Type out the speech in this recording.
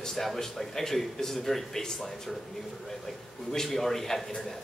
Established, like actually this is a very baseline sort of maneuver, right? Like we wish we already had internet.